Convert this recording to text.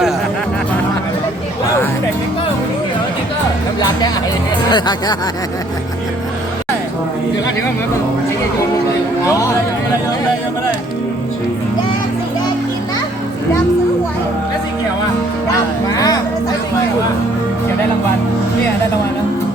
เด็กติ๊กเกอร์ไม่รู้เหรอติ๊กเกอร์น้ำยาแก้ไอ เดี๋ยวก่อนเดี๋ยวก่อน โยนเลยโยนเลยโยนเลยโยนเลย แดงสีแดงกินนะ สีดำซื้อหวย และสีเขียวอ่ะ ดำ มาและสีเขียวอ่ะเขียวได้รางวัลเนี่ยได้รางวัลแล้ว